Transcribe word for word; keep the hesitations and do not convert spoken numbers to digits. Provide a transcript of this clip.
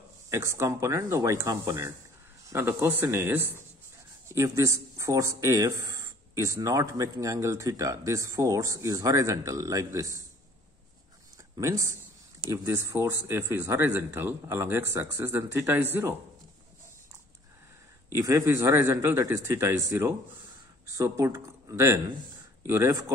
X component, the Y component. Now the question is, if this force F is not making angle theta, this force is horizontal like this. Means if this force F is horizontal along x-axis, then theta is zero. If F is horizontal, that is theta is zero. So put then your F